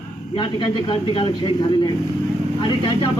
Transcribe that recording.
या ठिकाणचे क्रांतिकारक शहीद झालेले आहेत आणि त्यांच्या.